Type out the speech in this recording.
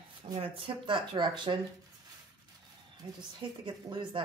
I'm gonna tip that direction. I just hate to lose that.